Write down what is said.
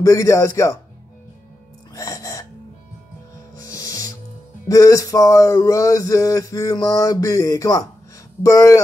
Big down, let's go. This fire runs through my beard. Come on. Burn.